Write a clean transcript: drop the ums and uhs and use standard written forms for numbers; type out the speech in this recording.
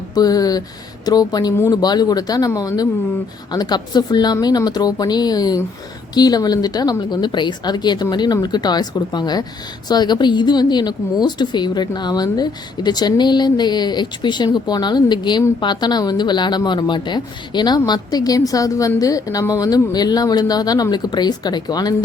Cup throw பண்ணி 3 பால் கொடுத்தா நம்ம வந்து அந்த கப்ஸை ஃபுல்லாமே நம்ம த்ரோ பண்ணி கீழே விழுந்துட்டா நம்மளுக்கு வந்து ப்ரைஸ். அதுக்கேற்ற மாதிரி நம்மளுக்கு டாய்ஸ் கொடுப்பாங்க. ஸோ அதுக்கப்புறம் இது வந்து எனக்கு மோஸ்ட் ஃபேவரட். நான் வந்து இது சென்னையில் இந்த எக்ஸிபிஷனுக்கு போனாலும் இந்த கேம் பார்த்தா நான் வந்து விளையாடாம வர மாட்டேன். ஏன்னா மற்ற கேம்ஸாவது வந்து நம்ம வந்து எல்லாம் விழுந்தால் தான் நம்மளுக்கு ப்ரைஸ் கிடைக்கும். ஆனால் இந்த